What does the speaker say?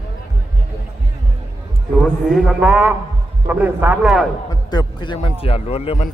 สูสีกันบ่ กับเลข 300 มันตึบคือจั่งมันเสียรถหรือมัน